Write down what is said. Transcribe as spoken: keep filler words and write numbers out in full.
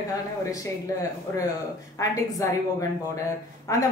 அழகான ஒரு ஷேட்ல ஒரு ஆன்டிக் ஜரி வோவன் பார்டர் அந்த.